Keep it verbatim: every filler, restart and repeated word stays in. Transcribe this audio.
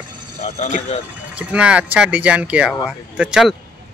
टाटा नगर। कितना अच्छा डिजाइन किया हुआ है। तो चल।